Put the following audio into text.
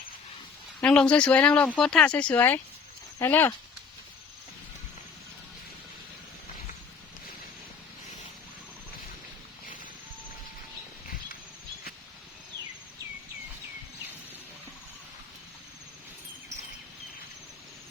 นั่งลงสวยๆ นั่งลง โพสท่าสวยๆ เร็วๆ